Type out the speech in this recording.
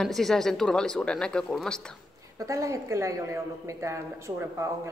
Sisäisen turvallisuuden näkökulmasta? No, tällä hetkellä ei ole ollut mitään suurempaa ongelmaa.